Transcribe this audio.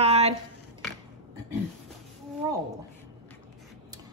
Roll.